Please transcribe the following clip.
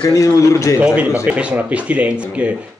Meccanismo d'urgenza. Covid, ma pensa a una pestilenza che